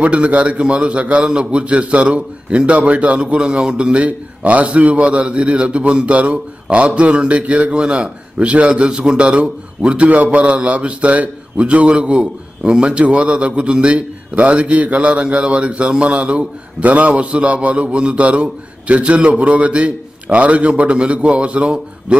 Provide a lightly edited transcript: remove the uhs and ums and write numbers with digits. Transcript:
చేపట్టిన కార్యక్రమాలు సకాలంలో పూర్తి చేస్తారు. ఇంటా బయట అనుకూలంగా ఉంటుంది. ఆస్తి వివాదాలు తీరి లబ్ధి పొందుతారు. ఆప్తుల నుండి కీలకమైన విషయాలు తెలుసుకుంటారు. వృత్తి వ్యాపారాలు లాభిస్తాయి. ఉద్యోగులకు మంచి హోదా దక్కుతుంది. రాజకీయ కళారంగాల వారికి సన్మానాలు, ధన వస్తు లాభాలు పొందుతారు. చర్చల్లో పురోగతి, ఆరోగ్యం పట్ల మెలకువ అవసరం.